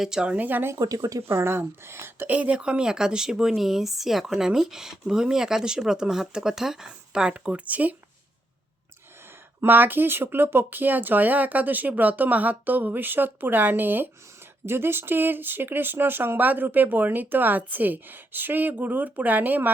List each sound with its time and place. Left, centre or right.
0.0 s speech: centre
0.3 s speech: right
1.3 s speech: right
2.2 s speech: right
9.6 s speech: right
14.7 s speech: right